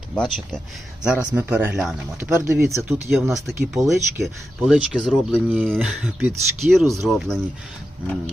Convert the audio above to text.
Бачите? Зараз ми переглянемо. Тепер дивіться, тут є в нас такі полички. Полички зроблені під шкіру, зроблені.